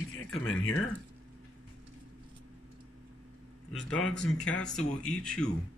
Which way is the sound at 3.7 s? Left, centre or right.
Centre.